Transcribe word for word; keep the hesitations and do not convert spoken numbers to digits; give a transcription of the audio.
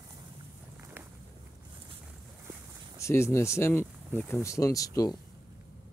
Се изнесем накъм слънцето.